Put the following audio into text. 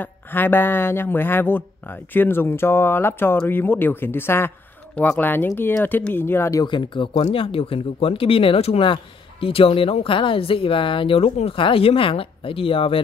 23 nhá, 12V. Đấy, chuyên dùng cho lắp cho remote điều khiển từ xa hoặc là những cái thiết bị như là điều khiển cửa cuốn nhá, điều khiển cửa cuốn. Cái pin này nói chung là thị trường thì nó cũng khá là dị và nhiều lúc khá là hiếm hàng đấy. Đấy thì về.